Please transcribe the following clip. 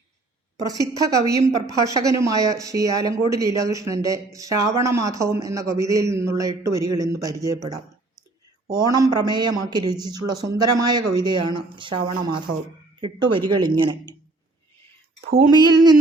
പ്രസിദ്ധ കവിയും പ്രഭാഷകനുമായ ശ്രീ ആലങ്കോട് ലീലാകൃഷ്ണന്റെ ശ്രാവണമാധവം എന്ന കവിതയിൽ നിന്നുള്ള 8 വരികൾ ഇന്ന് പരിചയപ്പെടാം. ഓണം പ്രമേയമാക്കി രചിച്ചിട്ടുള്ള സുന്ദരമായ കവിതയാണ് ശ്രാവണമാധവം. 8 വരികളിങ്ങനെ. ഭൂമിയിൽ.